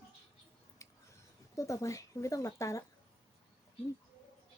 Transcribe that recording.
ตัวต่อไปไม่ต้องหลับตาละ